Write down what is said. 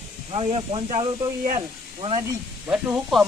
હા યાર, ફોન ચાલુ તો યાર કોનાજી. બટુ હું કોમ?